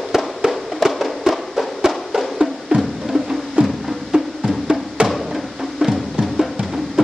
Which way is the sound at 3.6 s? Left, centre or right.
Right.